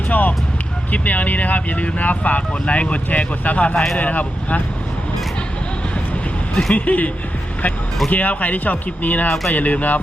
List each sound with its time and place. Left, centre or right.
0.1 s music: left
0.9 s speech: left
6.5 s speech: centre
6.7 s speech: left
8.1 s speech: left